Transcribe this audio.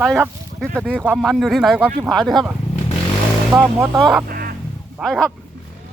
ไปครับทฤษฎีความมันอยู่ที่ไหนความชิบหายด้วยครับ ต้อมหัวโตครับ ไปครับ